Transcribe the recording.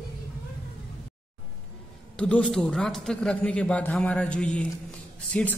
तो दोस्तों रात तक रखने के बाद हमारा जो ये सीड्स